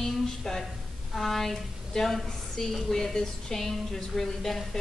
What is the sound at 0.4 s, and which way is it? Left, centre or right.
Speech, centre.